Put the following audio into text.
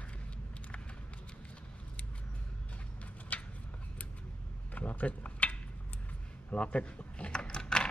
Lock it. Lock it.